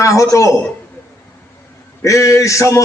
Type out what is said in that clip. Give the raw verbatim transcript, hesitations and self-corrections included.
হতো, এই সমস্ত।